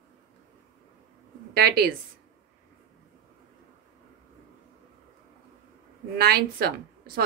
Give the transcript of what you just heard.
That is ninth sum.